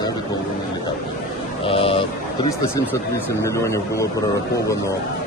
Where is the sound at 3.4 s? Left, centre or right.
Centre.